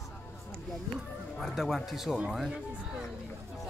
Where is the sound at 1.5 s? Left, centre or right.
Centre.